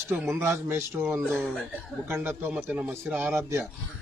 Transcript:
ಮುನ್ರಾಜ್ ಮೇಷ್ಟ್ರು ಒಂದು ಮುಖಂಡತ್ವ ಮತ್ತು ನಮ್ಮ ಸಿರ ಆರಾಧ್ಯ.